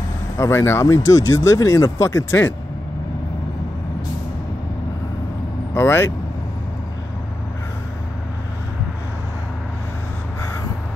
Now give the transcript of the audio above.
All right now, I mean, dude, you're living in a fucking tent. All right?